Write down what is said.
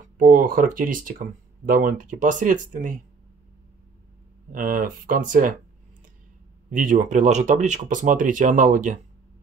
По характеристикам довольно-таки посредственный. В конце видео приложу табличку, посмотрите аналоги.